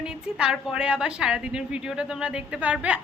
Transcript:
নিচ্ছি, তারপরে আবার সারাদিনের ভিডিওটা তোমরা দেখতে পারবে।